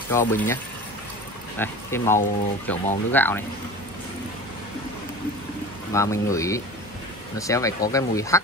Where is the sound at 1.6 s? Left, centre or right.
Centre.